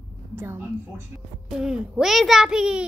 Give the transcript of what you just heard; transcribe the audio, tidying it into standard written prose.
Dumb. Where's that piggy?